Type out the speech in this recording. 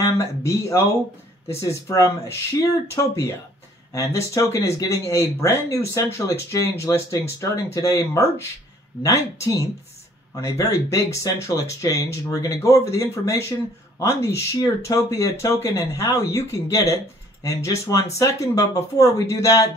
MBO. This is from Sheertopia. And this token is getting a brand new central exchange listing starting today, March 19th, on a very big central exchange. And we're going to go over the information on the Sheertopia token and how you can get it in just 1 second. But before we do that,